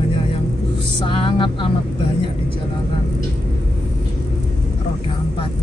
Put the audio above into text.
Yang sangat amat banyak di jalanan roda 4.